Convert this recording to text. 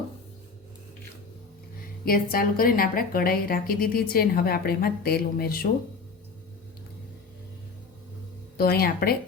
Gas ચાલુ કરીને આપણે કઢાઈ રાખી દીધી છે અને હવે આપણે એમાં તેલ ઉમેરશું. તો અહીંયા આપણે